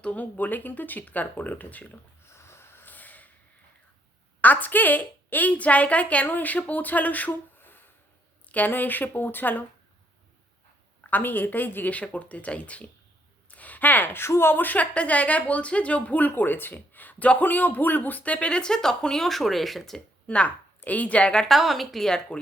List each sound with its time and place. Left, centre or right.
0.0 s a woman's voice: left
2.3 s snoring: left
2.8 s snort: left
4.4 s a woman's voice: left
11.0 s a woman's voice: left; by 20.0 s centre
20.2 s a woman's voice: left
21.5 s a woman's voice: centre